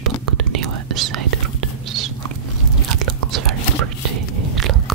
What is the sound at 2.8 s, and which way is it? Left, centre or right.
Biting, right.